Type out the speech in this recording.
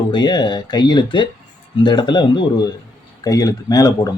உடைய கையெழுத்து இந்த இடத்துல வந்து ஒரு கையெழுத்து மேலே போடணும்.